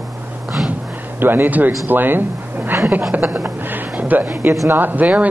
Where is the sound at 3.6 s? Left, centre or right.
Right.